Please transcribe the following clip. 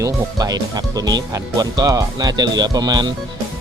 นิ้ว 6 ใบนะครับ ตัวนี้ผ่านพวนก็น่าจะเหลือประมาณ